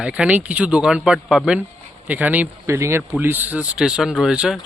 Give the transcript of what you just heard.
এখানেই কিছু দোকানপাট পাবেন, এখানেই পেলিংয়ের পুলিশ স্টেশন রয়েছে।